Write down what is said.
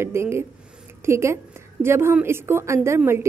देंगे, ठीक है। जब हम इसको अंदर मल्टी